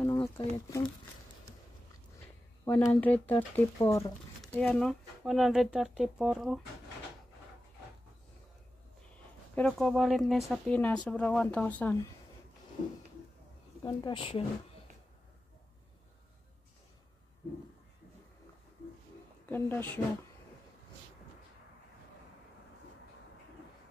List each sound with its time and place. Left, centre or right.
0.0 s a sound: centre
2.6 s speech: centre
9.6 s speech: centre
13.8 s speech: centre
19.5 s speech: centre